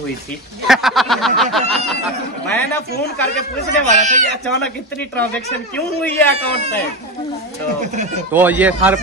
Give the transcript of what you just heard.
हुई थी। मैं ना फोन करके पूछने वाला था, ये अचानक इतनी ट्रांजैक्शन क्यों हुई है अकाउंट पे? तो ये सर।